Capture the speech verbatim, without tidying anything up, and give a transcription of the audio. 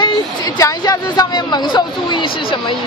讲一下这上面猛兽注意是什么意思？